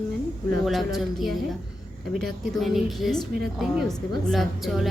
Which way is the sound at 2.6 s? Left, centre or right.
Centre.